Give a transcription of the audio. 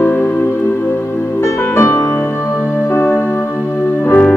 (no speech)